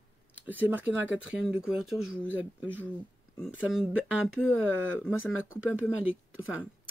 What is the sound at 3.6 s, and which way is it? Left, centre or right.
Speech, centre.